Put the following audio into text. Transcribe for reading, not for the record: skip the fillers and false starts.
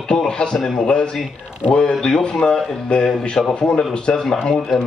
الدكتور حسن المغازي، وضيوفنا اللي شرفونا الأستاذ محمود.